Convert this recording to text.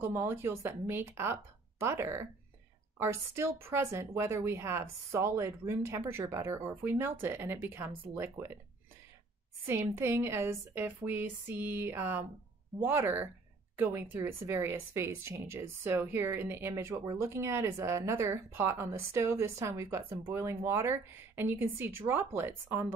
Molecules that make up butter are still present whether we have solid room temperature butter or if we melt it and it becomes liquid. Same thing as if we see water going through its various phase changes. So here in the image, what we're looking at is another pot on the stove. This time we've got some boiling water, and you can see droplets on the